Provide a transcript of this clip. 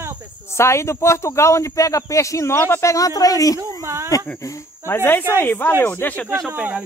Saí do Portugal, onde pega peixe em nova, pega uma trairinha. No mar. Mas é isso aí, valeu. Deixa eu pegar ali.